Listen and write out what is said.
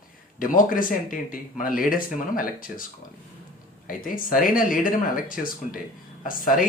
Democracy అంటే ఏంటి? మన లీడర్స్ని మనం ఎలక్ట్ చేసుకోవాలి. అయితే సరైన లీడర్ని మనం ఎలక్ట్ చేసుకుంటే ఆ సరైన